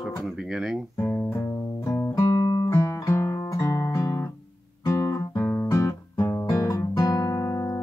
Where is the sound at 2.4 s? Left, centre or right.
Left.